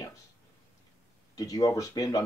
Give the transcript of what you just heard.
Did you overspend on